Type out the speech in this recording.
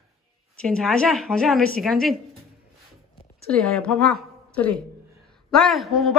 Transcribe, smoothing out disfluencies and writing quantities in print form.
检查一下，好像还没洗干净。这里还有泡泡，这里，来，我。